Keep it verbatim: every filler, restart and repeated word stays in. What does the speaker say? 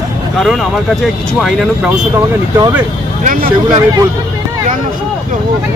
কারণ আমার কাছে কিছু আইনানুগ ব্যবস্থা তো আমাকে নিতে হবে, সেগুলো আমি বলবো।